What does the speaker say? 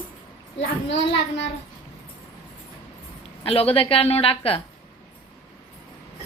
लागणार लागणार. ಅಲ್ಲಿ ಒಗದಕ್ಕ ನೋಡಕ್ಕ.